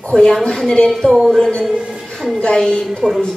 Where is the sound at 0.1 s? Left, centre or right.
Centre.